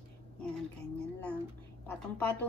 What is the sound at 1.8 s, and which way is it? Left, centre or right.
Speech, centre.